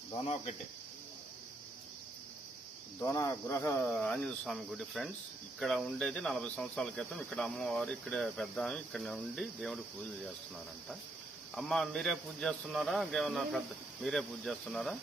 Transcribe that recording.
దొన ఒకటి దొన గృహ ఆంజనేయ స్వామి గుడి ఫ్రెండ్స్. ఇక్కడ ఉండేది 40 సంవత్సరాల క్రితం. ఇక్కడ అమ్మవారు ఇక్కడే పెద్ద ఇక్కడ ఉండి దేవుడికి పూజలు చేస్తున్నారంట. అమ్మ మీరే పూజ చేస్తున్నారా ఇంకేమన్నా పెద్ద మీరే పూజ చేస్తున్నారా?